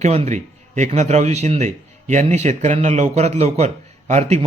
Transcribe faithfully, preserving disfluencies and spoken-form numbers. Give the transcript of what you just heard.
मुख्यमंत्री एकनाथरावजी शिंदे यांनी शेतकऱ्यांना लवकरात लवकर आर्थिक.